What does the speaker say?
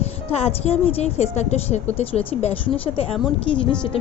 তো আজকে আমি যে ফেস প্যাকটা শেয়ার করতে চলেছি, বেসনের সাথে এমন কী জিনিস যেটা